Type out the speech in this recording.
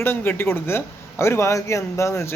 വീടങ്ങ് കെട്ടിക്കൊടുക്കുക. അവർ ബാക്കി എന്താണെന്ന് വെച്ച്.